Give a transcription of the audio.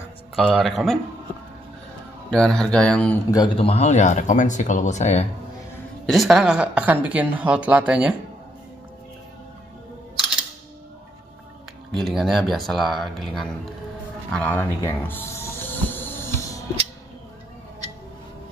Kalau rekomen dengan harga yang nggak gitu mahal ya rekomen sih kalau buat saya. Jadi sekarang akan bikin hot latte-nya. Gilingannya biasalah, gilingan ala-ala nih gengs.